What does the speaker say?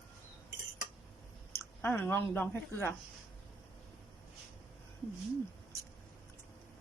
ลองดองแค่เกลือ